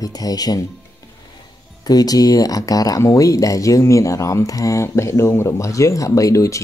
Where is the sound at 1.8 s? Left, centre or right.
Left.